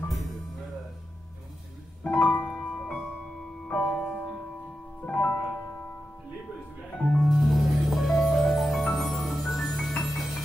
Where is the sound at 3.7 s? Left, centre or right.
Centre.